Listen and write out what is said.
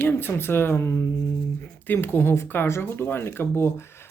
Це тим, кого вкаже годувальник, або